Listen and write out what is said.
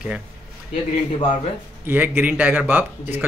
है। ये green tea barb है। ये है green tiger barb, इसका।